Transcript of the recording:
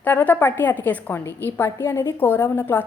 తర్వాత పట్టీ అతికేసుకోండి. ఈ పట్టీ అనేది కూర ఉన్న క్లాత్.